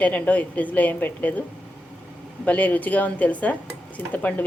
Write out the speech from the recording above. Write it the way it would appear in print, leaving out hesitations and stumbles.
పెట్టారండో, ఫ్రిడ్జ్లో ఏం పెట్టలేదు. భలే రుచిగా ఉంది తెలుసా చింతపండు.